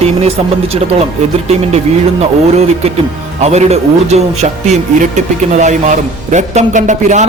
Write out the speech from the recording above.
ടീമിനെ സംബന്ധിച്ചിടത്തോളം എതിർ ടീമിന്റെ വീഴുന്ന ഓരോ വിക്കറ്റും അവരുടെ ഊർജവും ശക്തിയും ഇരട്ടിപ്പിക്കുന്നതായി മാറും. രക്തം കണ്ട പിരാന.